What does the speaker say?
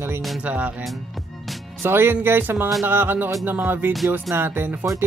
Na rin yun sa akin. So ayun guys, sa mga nakakanood ng mga videos natin, 40